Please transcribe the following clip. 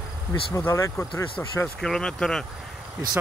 Mi smo daleko 306 km i